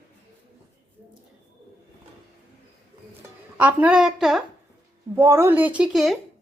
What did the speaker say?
আপনারা একটা বড় লেচিকে